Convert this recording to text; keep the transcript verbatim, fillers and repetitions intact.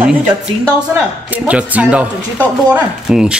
Cho chín đâu xí nè. Cho chín đâu. Chỉ tao đua nè. Ừ.